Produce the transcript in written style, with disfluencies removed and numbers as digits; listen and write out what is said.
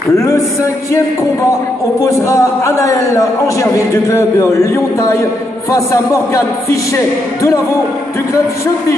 Le cinquième combat opposera Anaël Angerville du club Lyon-Taille face à Morgane Fichet de Lavaux du club Chevy.